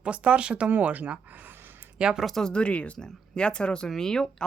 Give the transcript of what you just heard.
Постарше то можна. Я просто здурію з ним. Я це розумію.